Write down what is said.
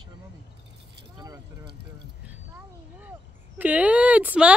Show mommy. Turn around, turn around, turn around. Good. Smile.